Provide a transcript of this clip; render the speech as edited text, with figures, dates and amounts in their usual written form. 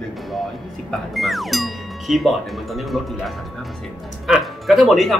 120 บาทประมาณนี้ คีย์บอร์ดเนี่ยมันตอนนี้มันลดอยู่แล้ว 35%อ่ะก็ทั้งหมดนี้ทำ